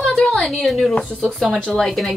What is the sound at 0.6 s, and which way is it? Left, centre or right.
Speech, centre.